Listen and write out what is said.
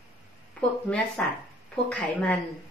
พวกเนื้อสัตว์ พวกไขมัน